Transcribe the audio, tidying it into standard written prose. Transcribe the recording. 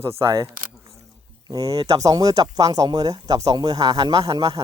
สดใส นี่จับสองมือจับฟางสองมือเลยจับสองมือหาหันมาหันมาหัน